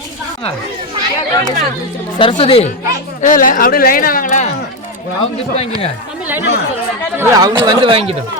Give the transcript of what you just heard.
சரஸ்வதி, அப்படியே லைனாக வாங்களா? அவங்க கிஃப்ட் வாங்கிக்கோங்க. இல்லை, அவங்க வந்து வாங்கிக்கிட்டோம்.